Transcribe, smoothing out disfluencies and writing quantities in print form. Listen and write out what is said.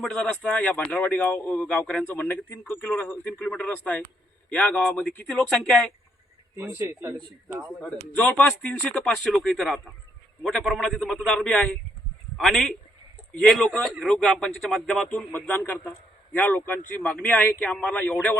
किलोमीटरचा रस्ता. या भंडारवाडी गावकऱ्यांचं म्हणणं आहे की 3 किलोमीटर रस्ता आहे. या गावामध्ये किती लोकसंख्या आहे? 300. जवळपास 300 ते 500 लोक इथं राहतात. मोठ्या प्रमाणात इथं मतदार बी आहे आणि हे लोक ग्रामपंचायतच्या माध्यमातून मतदान करतात. या लोकांची मागणी आहे की आम्हाला एवढ्या.